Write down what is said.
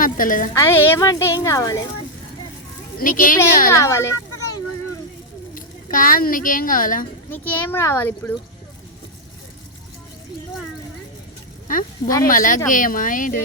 వత్తలేదా? అదే ఏమంటే ఏం కావాలి? నీకేం కావాలి? కావాలి? కాదు, నీకేం కావాలా? నీకేం కావాలి ఇప్పుడు? ఆ? బొమ్మలా, గేమా, ఏంటి?